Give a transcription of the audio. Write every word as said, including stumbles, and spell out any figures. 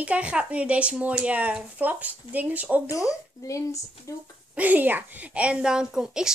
Ika gaat nu deze mooie flaps dinges opdoen. Blinddoek. Ja, en dan kom ik.